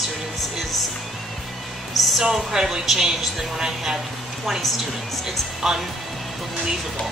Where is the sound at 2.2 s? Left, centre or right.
Centre.